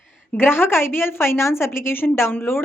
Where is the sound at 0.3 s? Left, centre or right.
Left.